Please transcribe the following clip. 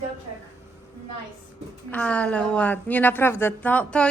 Widoczek. Nice. Ale ładnie, naprawdę, to